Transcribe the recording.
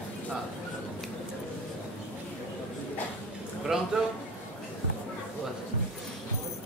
Ah. Pronto?